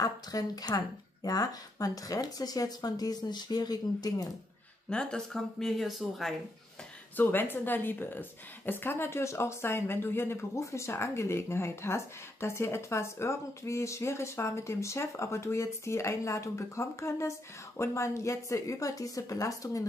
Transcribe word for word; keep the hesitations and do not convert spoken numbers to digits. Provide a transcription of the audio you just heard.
Abtrennen kann. Ja, man trennt sich jetzt von diesen schwierigen Dingen. Ne, das kommt mir hier so rein. So, wenn es in der Liebe ist. Es kann natürlich auch sein, wenn du hier eine berufliche Angelegenheit hast, dass hier etwas irgendwie schwierig war mit dem Chef, aber du jetzt die Einladung bekommen könntest und man jetzt über diese Belastungen